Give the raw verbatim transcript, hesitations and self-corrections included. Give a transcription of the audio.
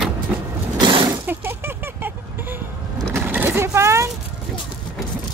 Is it fun?